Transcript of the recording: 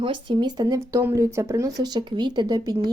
Гості міста не втомлюються, приносивши квіти до підніжжя.